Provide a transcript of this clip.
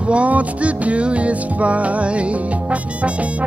Wants to do is fight.